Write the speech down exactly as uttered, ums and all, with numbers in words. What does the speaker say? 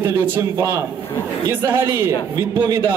Чим вам. І взагалі відповідаю.